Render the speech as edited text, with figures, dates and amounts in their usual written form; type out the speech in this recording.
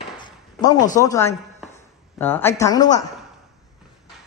Bóc hộp xốp cho anh. Đó, anh Thắng đúng không ạ?